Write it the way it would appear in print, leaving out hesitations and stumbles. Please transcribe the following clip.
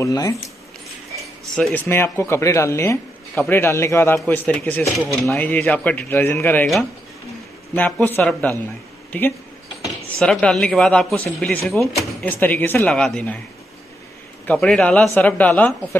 खोलना है। इसमें आपको कपड़े डालने हैं। कपड़े डालने के बाद आपको इस तरीके से इसको खोलना है। ये जो आपका डिटर्जेंट का रहेगा, मैं आपको सर्फ डालना है, ठीक है। सर्फ डालने के बाद आपको सिंपली इसको इस तरीके से लगा देना है। कपड़े डाला, सर्फ डाला और फिर।